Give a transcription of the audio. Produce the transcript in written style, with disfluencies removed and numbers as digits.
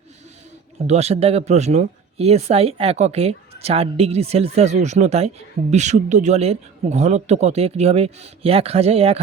10-এর দাগে প্রশ্ন, এসআই এককে 4 ডিগ্রি সেলসিয়াস উষ্ণতায় বিশুদ্ধ জলের ঘনত্ব কত? একটি হবে 1000।